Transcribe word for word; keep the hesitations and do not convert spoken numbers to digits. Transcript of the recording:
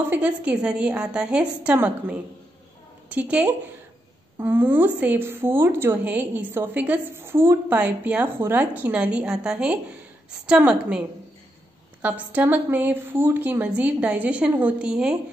Oesophagus के ज़रिए आता है स्टमक में, ठीक है। मुंह से फूड जो है oesophagus food pipe या खुराक की नाली आता है स्टमक में। अब स्टमक में फूड की मज़ीद डाइजेशन होती है।